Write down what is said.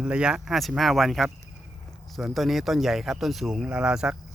ระยะ 55 วันครับ ส่วนต้นนี้ต้นใหญ่ครับต้นสูงราวๆสัก